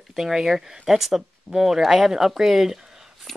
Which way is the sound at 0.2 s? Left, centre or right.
Centre.